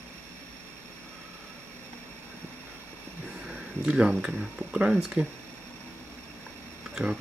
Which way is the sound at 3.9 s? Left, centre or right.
Centre.